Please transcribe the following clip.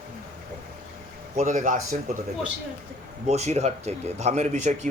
কোথা থেকে আসছেন? কোথা থেকে? বসিরহাট থেকে। ধামের বিষয় কি?